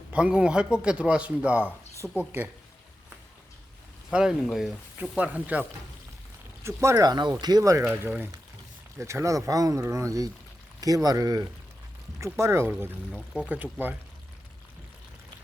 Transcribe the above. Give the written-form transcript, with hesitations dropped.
방금 활꽃게 들어왔습니다. 쑥꽃게. 살아있는 거예요. 쭉발 한 짝. 쭉발을 안 하고 개발이라 하죠. 전라도 방언으로는 이 개발을 쭉발이라고 그러거든요. 꽃게 쭉발.